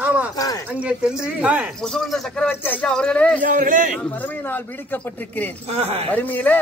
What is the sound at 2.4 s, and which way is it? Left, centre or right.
Speech, left.